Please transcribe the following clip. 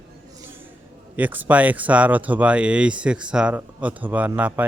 এক্সপা XR অথবা HXR অথবা নাপা।